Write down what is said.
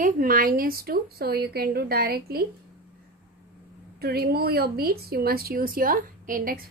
Minus 2. So you can do directly. To remove your beads, you must use your index